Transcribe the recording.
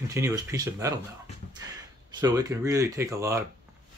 Continuous piece of metal now. So it can really take a lot of